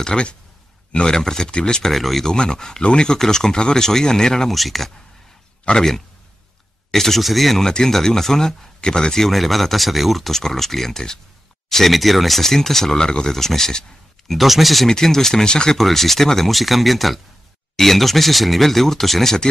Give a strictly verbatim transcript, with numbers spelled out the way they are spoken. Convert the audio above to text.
Otra vez. No eran perceptibles para el oído humano. Lo único que los compradores oían era la música. Ahora bien, esto sucedía en una tienda de una zona que padecía una elevada tasa de hurtos por los clientes. Se emitieron estas cintas a lo largo de dos meses. Dos meses emitiendo este mensaje por el sistema de música ambiental. Y en dos meses el nivel de hurtos en esa tienda